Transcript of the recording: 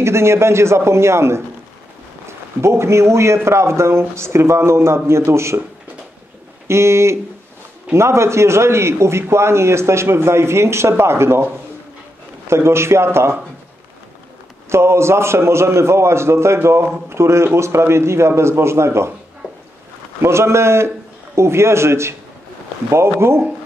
Nigdy nie będzie zapomniany. Bóg miłuje prawdę skrywaną na dnie duszy. I nawet jeżeli uwikłani jesteśmy w największe bagno tego świata, to zawsze możemy wołać do tego, który usprawiedliwia bezbożnego. Możemy uwierzyć Bogu.